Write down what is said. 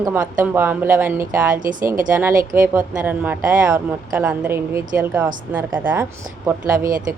ఇంకా మొత్తం బాంబులు అవన్నీ కాల్చేసి ఇంకా జనాలు ఎక్కువైపోతున్నారు అనమాట. ఎవరి ముట్కాలు అందరూ ఇండివిజువల్గా వస్తున్నారు కదా, పుట్టలు అవి.